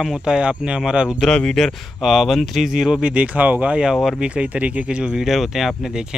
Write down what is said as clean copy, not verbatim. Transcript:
होता है। आपने हमारा रुद्रा वीडर 130 भी देखा होगा, या और भी कई तरीके के जो वीडर होते हैं आपने देखे।